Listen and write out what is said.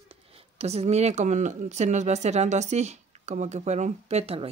Entonces miren cómo se nos va cerrando así, como que fuera un pétalo.